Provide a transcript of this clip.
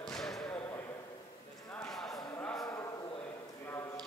То есть нам надо правой рукой.